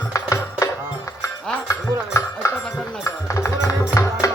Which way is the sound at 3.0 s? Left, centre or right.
Left.